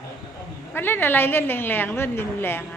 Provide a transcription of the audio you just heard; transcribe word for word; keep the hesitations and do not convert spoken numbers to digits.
มันเล่นอะไรเล่นแรงๆเล่นรุนแรงอะ